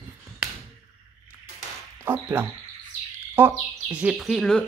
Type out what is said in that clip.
Hop là. Oh, j'ai pris le